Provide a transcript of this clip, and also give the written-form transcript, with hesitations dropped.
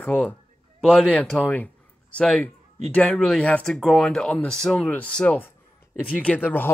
Call it blowdown timing. So you don't really have to grind on the cylinder itself. If you get the